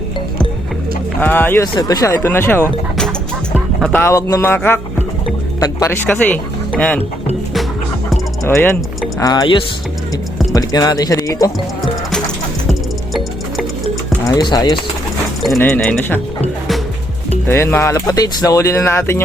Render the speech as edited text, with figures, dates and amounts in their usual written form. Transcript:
Ayos, ito siya, ito na siya oh. Natawag ng mga kak. Tagpares kasi. Ayan. So ayan, ayos. Balik na natin siya dito. Ayos, ayos. Ayan, ayan, ayan na siya. So ayan mga kalapatids, nahuli na natin.